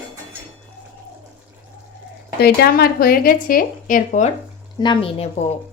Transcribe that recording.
তো এটা আমার হয়ে গেছে, এরপর নামিয়ে নেব।